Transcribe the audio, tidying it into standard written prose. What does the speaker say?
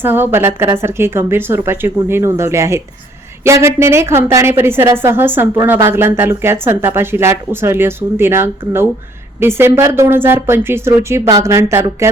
बलात्कारासारखे गंभीर स्वरूपाचे गुन्हे नोंदवले आहेत. या घटनेने खमताणे परिसरासह संपूर्ण बागलाण तालुक्यात संतापाची लाट उसळली असून दिनांक 9 डिसेंबर 2025 रोजी बागलाण तालुक्यात.